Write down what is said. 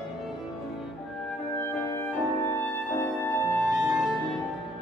(no speech)